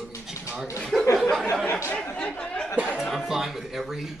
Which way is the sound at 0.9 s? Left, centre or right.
Centre.